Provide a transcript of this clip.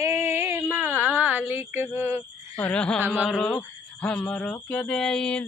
मालिक हो। अरे हमरो के दे।